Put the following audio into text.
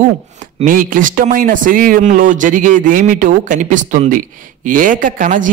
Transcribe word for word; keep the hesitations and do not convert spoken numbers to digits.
మీ క్లిష్టమైన శరీరంలో జరిగేదేమిటో కనిపిస్తుంది. ఏక కణజీ.